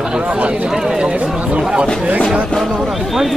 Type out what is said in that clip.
Muy fuerte. Muy fuerte.